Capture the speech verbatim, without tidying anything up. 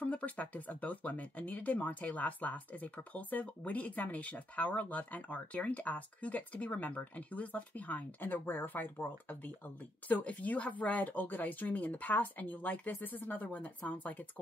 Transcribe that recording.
From the perspectives of both women, Anita de Monte Laughs Last is a propulsive, witty examination of power, love, and art, daring to ask who gets to be remembered and who is left behind in the rarefied world of the elite. So if you have read Olga Dies Dreaming in the past and you like this, this is another one that sounds like it's